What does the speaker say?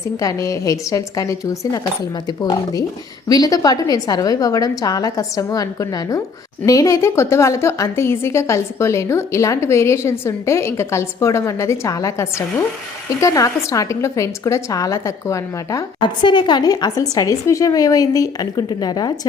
కానీ hair styles కానీ చూసి నాకు అసలు మతిపోయింది. వీళ్ళతో పాటు నేను సర్వైవ్ అవ్వడం చాలా కష్టము అనుకున్నాను. నేనైతే కొత్త వాళ్ళతో అంత ఈజీగా కలిసిపోలేను. ఇలాంటి వేరియేషన్స్ ఉంటే ఇంకా కలిసిపోవడం అన్నది చాలా కష్టము. ఇంకా నాకు స్టార్టింగ్లో ఫ్రెండ్స్ కూడా చాలా తక్కువ అనమాట. అది సరే కానీ అసలు స్టడీస్ విషయం ఏమైంది అనుకుంటున్నారా?